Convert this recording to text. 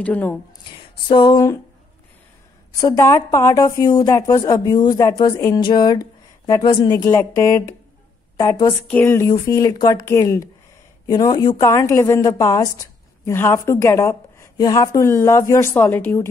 To know. So that part of you that was abused, that was injured, that was neglected, that was killed, you feel it got killed. You can't live in the past. You have to get up. You have to love your solitude.